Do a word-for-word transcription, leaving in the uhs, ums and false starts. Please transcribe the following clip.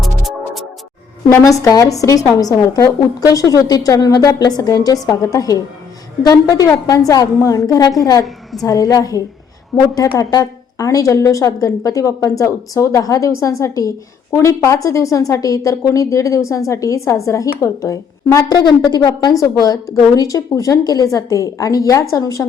नमस्कार, श्री स्वामी समर्थ. उत्कर्ष ज्योतिष चॅनलमध्ये आपल्या सगळ्यांचे स्वागत आहे. गणपती बाप्पांचं आगमन घराघरात झालेलं आहे. मोठ्या थाटात आणि जल्लोषात गणपती बाप्पांचा उत्सव दहा दिवसांसाठी, कोणी पाच दिवसांसाठी तर कोणी दीड दिवसांसाठी साजराही करतोय. मात्र गणपती बाप्पांसोबत गौरीचे पूजन केले जाते आणि याच अनुषंगाने.